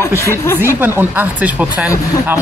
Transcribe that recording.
Besteht 87% haben.